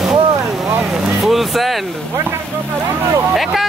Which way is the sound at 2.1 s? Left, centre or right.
Right.